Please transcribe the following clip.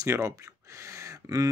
nie robił.